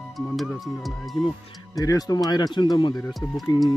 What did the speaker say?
मन्दिर दर्शन गर्न आएँ कि म धेरै जस्तो म आइरहेको छु नि त, म धेरै जस्तो बुकिङ।